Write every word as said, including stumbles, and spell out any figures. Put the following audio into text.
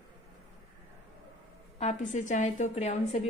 आप इसे चाहें तो क्रेयॉन से भी।